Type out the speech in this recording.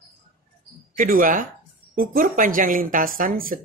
Kedua, ukur panjang lintasan.